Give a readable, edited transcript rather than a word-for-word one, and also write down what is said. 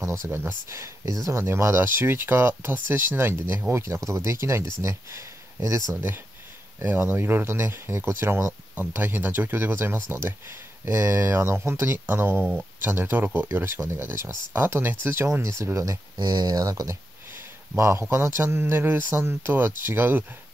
可能性があります。実はね、まだ収益化達成してないんでね、大きなことができないんですね。ですので、いろいろとね、こちらも大変な状況でございますので、本当に、チャンネル登録をよろしくお願いいたします。あとね、通知をオンにするとね、なんかね、まあ、他のチャンネルさんとは違う、